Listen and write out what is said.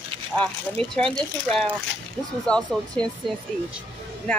Let me turn this around. This was also 10 cents each. Now,